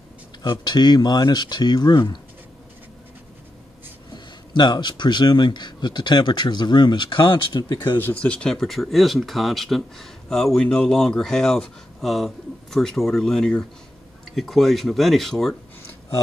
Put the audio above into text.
Of T minus T room. Now, it's presuming that the temperature of the room is constant, because if this temperature isn't constant, we no longer have a first order linear equation of any sort.